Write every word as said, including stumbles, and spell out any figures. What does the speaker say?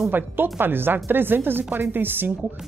Vai totalizar trezentas e quarenta e cinco.